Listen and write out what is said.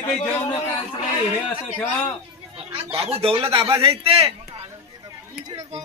काही जेवण काय हे असं ठेवा. बाबू दौलत आबाज आहेत ते.